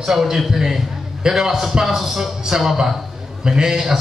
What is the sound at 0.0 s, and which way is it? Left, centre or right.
A man's voice, centre.